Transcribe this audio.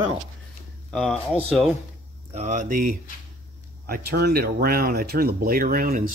Well. Also, I turned it around. I turned the blade around and